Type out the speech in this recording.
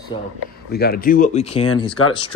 So we got to do what we can. He's got it.